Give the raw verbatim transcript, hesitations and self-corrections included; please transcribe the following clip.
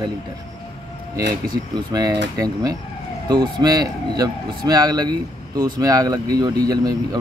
Litre ये किसी उसमें टैंक में, तो उसमें जब उसमें आग लगी तो उसमें आग लग गई और डीजल में भी।